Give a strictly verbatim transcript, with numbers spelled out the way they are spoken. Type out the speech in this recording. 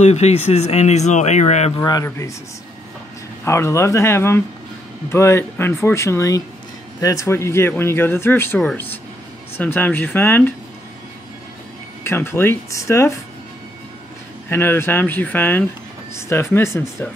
Blue pieces and these little Arab rider pieces. I would love to have them, but unfortunately, that's what you get when you go to thrift stores. Sometimes you find complete stuff, and other times you find stuff missing stuff.